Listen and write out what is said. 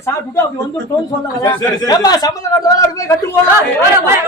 சாப்பிட்டுட்டு அப்படி வந்துட்டோம்னு சொல்ல வரேன். ஏம்மா, சம்மந்தம் கட்டுவாங்க, அப்படி போய் கட்டுவோம்.